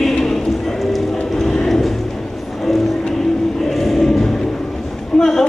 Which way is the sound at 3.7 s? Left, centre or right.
Centre.